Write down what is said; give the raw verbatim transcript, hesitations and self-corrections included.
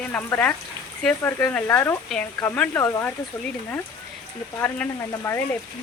நம்புகிறேன். சேஃபாக இருக்கிறவங்க எல்லாரும் என் கமெண்ட்டில் ஒரு வார்த்தை சொல்லிவிடுங்க. இங்கே பாருங்கள், நாங்கள் இந்த மழையில் எப்படி.